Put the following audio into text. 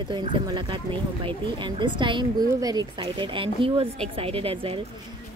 तो इनसे मुलाकात नहीं हो पाई थी। And this time we were very excited and he was excited as well.